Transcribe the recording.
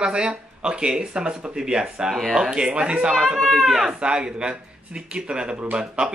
Rasanya oke, sama seperti biasa. Yes. Oke, masih sama seperti biasa gitu kan. Sedikit ternyata perubahan. Tapi